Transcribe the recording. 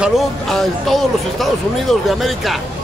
Salud a todos los Estados Unidos de América.